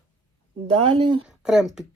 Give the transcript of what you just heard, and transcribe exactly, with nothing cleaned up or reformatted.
Далі крем під